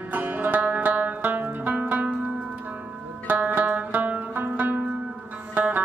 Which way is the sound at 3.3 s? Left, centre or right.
Right.